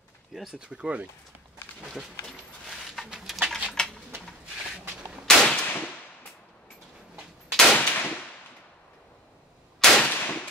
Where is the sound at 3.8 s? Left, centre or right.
Centre.